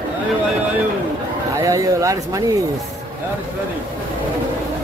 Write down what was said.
Ayo, ayo, ayo. Ayo, ayo, laris manis. Laris, laris.